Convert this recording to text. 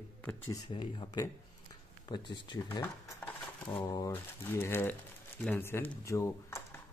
25 है, यहाँ पे 25 स्ट्रिप है। और ये है लेंसन जो।